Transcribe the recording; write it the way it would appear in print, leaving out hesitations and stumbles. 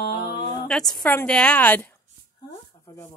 That's from Dad. Huh? I forgot.